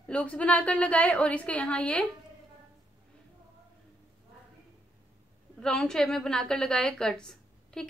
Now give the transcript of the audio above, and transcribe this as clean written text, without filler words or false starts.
Loops बनाकर लगाए और इसके यहाँ ये राउंड शेप में बनाकर लगाए कट्स, ठीक।